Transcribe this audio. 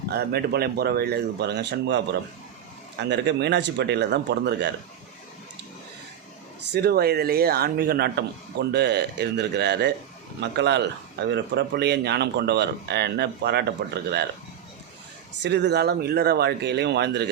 மேட்டுப்பாளையம் போகிற வழியில் இருக்குது பாருங்கள், சண்முகாபுரம். அங்கே இருக்க மீனாட்சிப்பேட்டையில் தான் பிறந்திருக்கார். சிறு வயதிலேயே ஆன்மீக நாட்டம் கொண்டு இருந்திருக்கிறார். மக்களால் அவர் பிறப்பிலேயே ஞானம் கொண்டவர் என்ன பாராட்டப்பட்டிருக்கிறார். சிறிது காலம் இல்லற வாழ்க்கையிலையும் வாழ்ந்திருக்கிறார்.